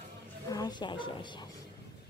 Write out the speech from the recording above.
아시, 아시, 아시, 아시.